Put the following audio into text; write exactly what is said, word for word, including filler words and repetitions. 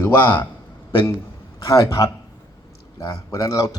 อว่าเป็นค่ายพัก นะเพราะฉะนั้นเรา